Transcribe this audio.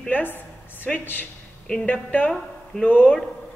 Switch, inductor, load,